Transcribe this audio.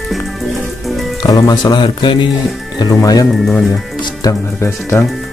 Kalau masalah harga ini ya lumayan teman-teman ya, sedang, harga sedang.